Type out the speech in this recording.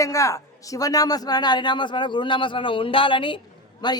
శివనామ స్మరణ, హరినామ స్మరణ, గురునామ స్మరణ ఉండాలని మరి.